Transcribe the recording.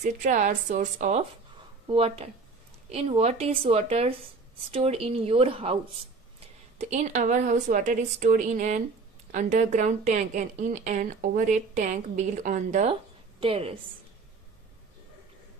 Etc. are source of water. In what is water stored in your house? In our house, water is stored in an underground tank and in an overhead tank built on the terrace.